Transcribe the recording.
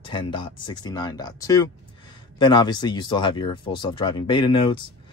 10.69.2. Then obviously you still have your full self-driving beta notes.